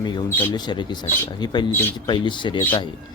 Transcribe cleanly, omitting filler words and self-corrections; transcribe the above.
मी घेऊन चाललो शर्यतीसाठी आणि ही त्यांची पहिलीच शर्यत आहे.